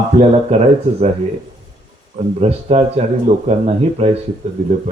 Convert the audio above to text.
आपल्याला करायचंच आहे, पण भ्रष्टाचारी लोकांनाही प्रायश्चित्त दिलं पाहिजे.